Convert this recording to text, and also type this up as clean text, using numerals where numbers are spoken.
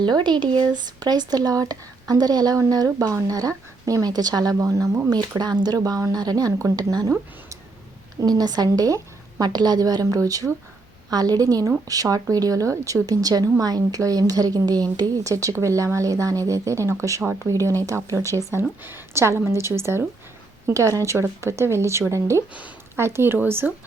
Hello DDS, praise the Lord. అందరూ ఎలా ఉన్నారు? బాగున్నారా? మేమైతే చాలా బాగున్నాము. మీరు కూడా అందరూ బాగున్నారని అనుకుంటున్నాను. నిన్న సండే మట్టల ఆదివారం రోజు ఆల్రెడీ నేను షార్ట్ వీడియోలో చూపించాను మా ఇంట్లో ఏం జరిగింది, ఏంటి, చర్చికి వెళ్ళామా లేదా అనేది అయితే నేను ఒక షార్ట్ వీడియోని అయితే అప్లోడ్ చేశాను. చాలామంది చూశారు. ఇంకెవరైనా చూడకపోతే వెళ్ళి చూడండి. అయితే ఈరోజు